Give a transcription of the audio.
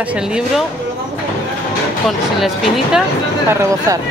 El libro sin la espinita para rebozar.